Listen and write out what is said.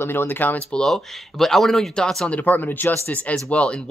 Let me know in the comments below. But I want to know your thoughts on the Department of Justice as well and